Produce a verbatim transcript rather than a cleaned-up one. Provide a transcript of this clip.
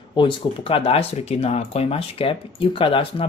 Ou desculpa, o cadastro aqui na CoinMarketCap e o cadastro na